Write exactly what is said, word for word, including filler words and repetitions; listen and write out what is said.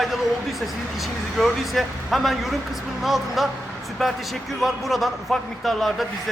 Faydalı olduysa, sizin işinizi gördüyse hemen yorum kısmının altında süper teşekkür var. Buradan ufak miktarlarda bizlere